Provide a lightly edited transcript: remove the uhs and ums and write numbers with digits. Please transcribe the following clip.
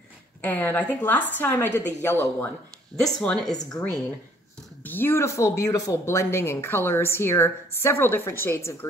And I think last time I did the yellow one. This one is green. Beautiful, beautiful blending and colors here. Several different shades of green.